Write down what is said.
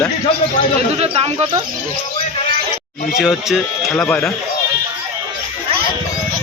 এই দুটোর দাম কত? নিচে হচ্ছে খেলা পায়রা।